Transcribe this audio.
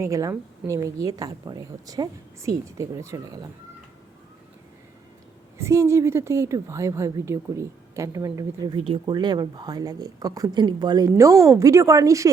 গেলাম, নেমে গিয়ে তারপরে হচ্ছে সিএনজিতে করে চলে গেলাম। সিএনজির ভিতর থেকে একটু ভয়ে ভয়ে ভিডিও করি, ক্যান্টনমেন্টের ভিতরে ভিডিও করলে আবার ভয় লাগে, কখন জানি বলে নো ভিডিও করা নিষেধ।